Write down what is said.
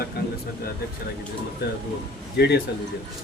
ಕಾಂಗ್ರೆಸ್ ಅಧ್ಯಕ್ಷರಾಗಿದ್ದರೆ ಮತ್ತೆ ಅದು JDS ಅಲ್ಲಿ ಇದೆ.